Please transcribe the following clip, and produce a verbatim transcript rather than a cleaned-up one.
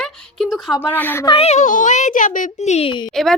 কিন্তু খাবার আনার বেলায় আরে হয়ে যাবে প্লিজ। এবার।